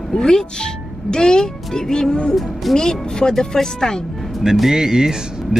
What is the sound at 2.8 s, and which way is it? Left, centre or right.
Speech, left.